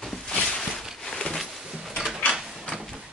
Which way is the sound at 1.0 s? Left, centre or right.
Centre.